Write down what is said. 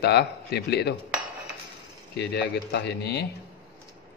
Getah, tu yang pelik tu. Okey, dia getah yang ni.